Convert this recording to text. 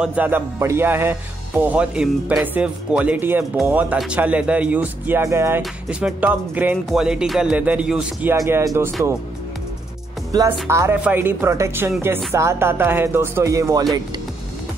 ज़्यादा बढ़िया है, बहुत इम्प्रेसिव क्वालिटी है, बहुत अच्छा लेदर यूज़ किया गया है। इसमें top grain quality का लेदर यूज़ किया गया है दोस्तों। Plus RFID protection के साथ आता है दोस्तों ये वॉलेट।